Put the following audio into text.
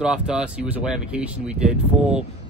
Off to us. He was away on vacation. We did full